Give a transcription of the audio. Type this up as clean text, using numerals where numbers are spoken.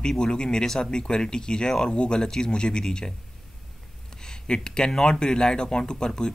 भी बोलो कि मेरे साथ भी इक्वालिटी की जाए और वो गलत चीज़ मुझे भी दी जाए। It can not be relied upon to